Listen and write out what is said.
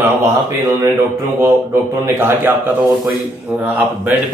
वहां पे इन्होंने डॉक्टरों ने कहा कि आपका तो और कोई, आप बेड।